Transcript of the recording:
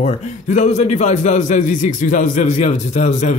2075, 2076, 2077, 2007.